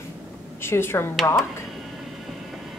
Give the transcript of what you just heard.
Choose from rock,